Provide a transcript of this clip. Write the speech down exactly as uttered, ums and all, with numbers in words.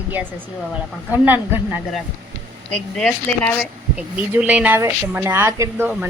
ગયા છે સીવાવાળા, પણ ઘરના ને ઘરના ગ્રાહક કંઈક ડ્રેસ લઈને આવે, કંઈક બીજું લઈને આવે કે મને આ કરી દો, મને.